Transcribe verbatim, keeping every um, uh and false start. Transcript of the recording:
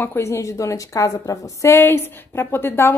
Uma coisinha de dona de casa pra vocês, pra poder dar uma